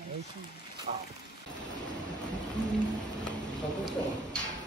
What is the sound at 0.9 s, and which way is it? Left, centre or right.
Speech, right.